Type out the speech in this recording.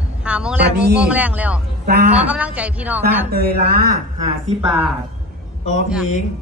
5 โมงแลง 6 โมงแลงแล้ว จ้า ขอกำลังใจพี่น้อง จ้า เตยลา 50 บาท ต่อเพลง